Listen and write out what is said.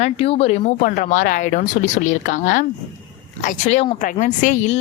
டியூபை ரிமூவ் பண்ணுற மாதிரி ஆகிடும்னு சொல்லியிருக்காங்க. ஆக்சுவலி அவங்க ப்ரெக்னென்சியே இல்லை.